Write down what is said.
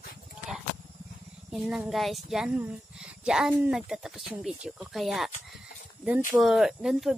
Kaya, yun lang guys, dyan nagtatapos yung video ko. Kaya, don't forget.